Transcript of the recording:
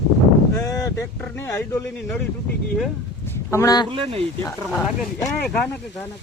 એ ટ્રેક્ટરની હાઇડ્રોલિકની નળી તૂટી ગઈ છે. હમણાં? ઉરલે ને ઈ ટ્રેક્ટરમાં લાગે ને. એ ઘા નાખે, ઘા નાખે.